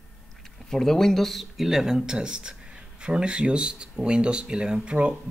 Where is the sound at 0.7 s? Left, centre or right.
Centre.